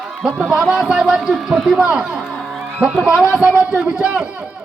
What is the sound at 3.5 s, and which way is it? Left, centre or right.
Speech, left.